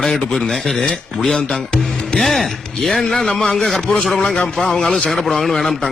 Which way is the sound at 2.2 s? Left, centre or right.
Centre.